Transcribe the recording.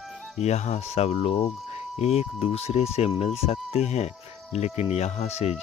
यहाँ सब लोग एक दूसरे से मिल सकते हैं, लेकिन यहाँ से।